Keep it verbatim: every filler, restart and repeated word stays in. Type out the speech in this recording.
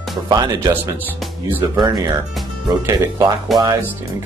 For fine adjustments, use the vernier, rotate it clockwise to